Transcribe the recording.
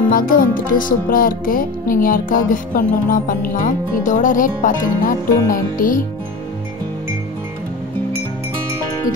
மக்கு வந்துட்டு சூப்பராக இருக்குது. நீங்கள் யாருக்காவது கிஃப்ட் பண்ணணுன்னா பண்ணலாம். இதோட ரேட் பார்த்தீங்கன்னா 290. இது.